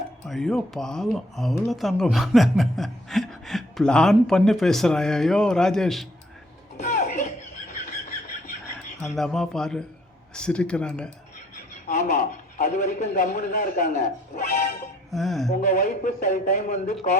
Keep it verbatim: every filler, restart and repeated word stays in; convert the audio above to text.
ஐயோ பாவம், அவ்வளோ தங்கமானாங்க. பிளான் பண்ணி பேசுகிறான். ஐயோ ராஜேஷ், அந்த அம்மா பாரு சிரிக்கிறாங்க. ஆமா, அது வரைக்கும் கம்முன்னு தான் இருக்காங்க. ஆ. உங்க ஒய்ஃப் சில டைம் வந்து.